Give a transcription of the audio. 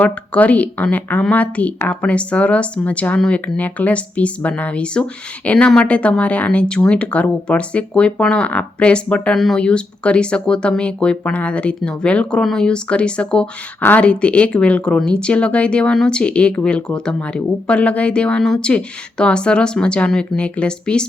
Cut કરી અને આમાંથી આપણે સરસ મજાનું એક નેકલેસ પીસ બનાવીશું. એના માટે તમારે આને જોઈન્ટ કરવું પડશે. કોઈ પણ આ પ્રેસ બટનનો યુઝ કરી શકો તમે, કોઈ પણ આ રીતનો વેલક્રોનો યુઝ કરી શકો. આ રીતે એક વેલક્રો નીચે લગાવી દેવાનો છે, એક વેલક્રો તમારે ઉપર લગાવી દેવાનો છે. તો આ સરસ મજાનો એક નેકલેસ પીસ.